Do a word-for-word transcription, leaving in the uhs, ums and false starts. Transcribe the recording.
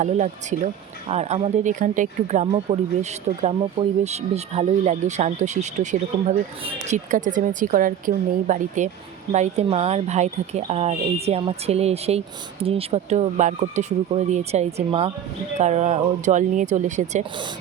ভালো লাগছিল। আর আমাদের এখানটা একটু গ্রাম্য পরিবেশ, তো গ্রাম্য পরিবেশ বেশ ভালোই লাগে, শান্তশিষ্ট, সেরকমভাবে চিৎকার চেঁচামেচি করার কেউ নেই বাড়িতে। বাড়িতে মা আর ভাই থাকে। আর এই যে আমার ছেলে এসেই জিনিসপত্র বার করতে শুরু করে দিয়েছে। আর এই যে মা, কারণ ও জল নিয়ে চলে এসেছে।